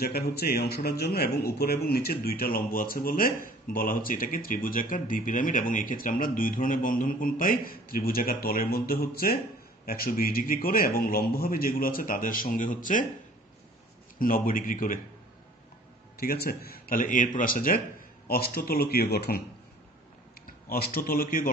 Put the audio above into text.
ত্রিভুজাকার হচ্ছে এই অংশটার জন্য এবং উপরে এবং নিচে দুইটা লম্ব আছে বলে বলা হচ্ছে এটাকে ত্রিভুজাকার দ্বিপিরামিড। এবং এক্ষেত্রে আমরা দুই ধরনের বন্ধন কোণ পাই, ত্রিভুজাকার তলের মধ্যে হচ্ছে 120 ডিগ্রি করে এবং লম্বভাবে যেগুলো আছে তাদের সঙ্গে হচ্ছে 90 ডিগ্রি করে। ঠিক আছে, তাহলে এরপর আসা যাক অষ্টতলকীয় গঠন। অষ্টতলকীয়।